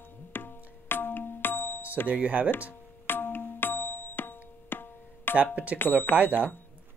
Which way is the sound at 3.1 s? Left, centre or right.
Left.